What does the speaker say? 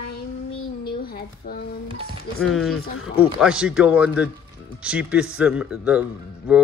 Me new headphones. This one keeps on Oh, I should go on the cheapest, the.